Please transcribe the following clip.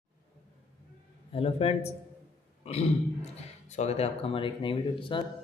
Hello friends, स्वागत है आपका हमारे एक नई वीडियो के साथ।